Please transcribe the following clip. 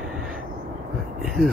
It is.